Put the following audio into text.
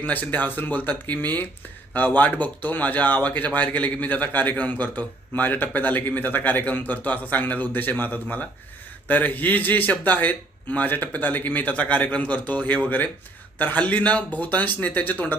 एकनाथ शिंदे हसून बोलतात की मी वाट बघतो, माझ्या आवाक्याच्या बाहेर गेले की मी त्याचा कार्यक्रम करतो, माझ्या टप्प्यात आले की मी त्याचा कार्यक्रम करतो, असं सांगण्याचा उद्देश आहे माझा तुम्हाला. तर ही जी शब्द आहेत, माझ्या टप्प्यात आले की मी त्याचा कार्यक्रम करतो हे वगैरे, तर हल्ली ना बहुतांश नेत्यांच्या तोंडात.